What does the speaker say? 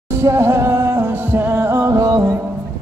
笑容。